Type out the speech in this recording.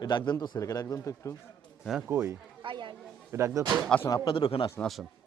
এই ডাক দেন তো, ছেলেকে ডাক দেন তো একটু। হ্যাঁ, কই? এই ডাক দেন তো, আসেন, আপনাদের ওখানে আসেন, আসেন।